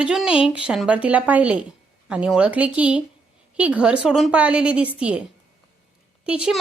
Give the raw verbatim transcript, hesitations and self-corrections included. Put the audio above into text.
अर्जुनने क्षणभर तिला पाहिले आणि ओळखले की ही घर सोडून पळालेली दिसतीये. तिची.